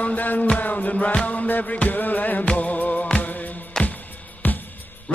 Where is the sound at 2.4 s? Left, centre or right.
Left.